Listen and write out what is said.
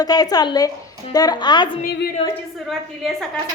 काय चाललंय? तर आज मी व्हिडिओची सुरुवात केली आहे सकाळ.